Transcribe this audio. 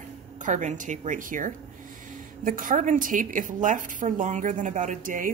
Carbon tape right here. The carbon tape, if left for longer than about a day,